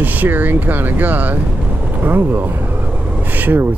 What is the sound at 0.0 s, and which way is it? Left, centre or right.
Speech, right.